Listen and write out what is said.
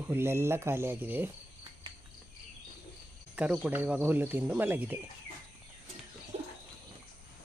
ಹುಲ್ಲೆಲ್ಲ ಖಾಲಿಯಾಗಿದೆ. ಕರು ಕೂಡ ಇವಾಗ ಹುಲ್ಲು ತಿಂದು ಮಲಗಿದೆ.